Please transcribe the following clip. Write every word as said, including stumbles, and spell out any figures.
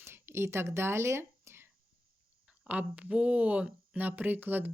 і так далі. Або, наприклад,